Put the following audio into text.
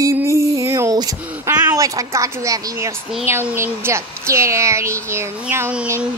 Meals. Oh, I got you Happy Meals. No ninja, get out of here. No ninja.